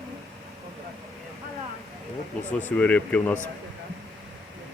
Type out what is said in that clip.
От лососеві рибки у нас.